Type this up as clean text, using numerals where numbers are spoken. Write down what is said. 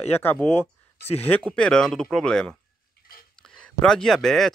E acabou se recuperando do problema. Para diabetes,